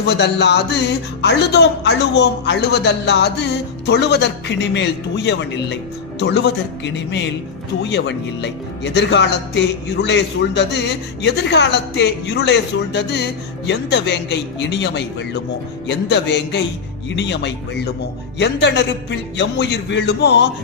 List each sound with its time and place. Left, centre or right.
0.0 s a man's voice: left